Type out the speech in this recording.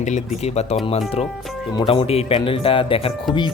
প্যান্ডেলের দিকে বা তন্মান্ত্র। তো মোটামুটি এই প্যান্ডেলটা দেখার খুবই।